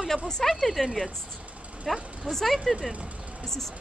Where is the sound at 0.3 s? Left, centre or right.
Centre.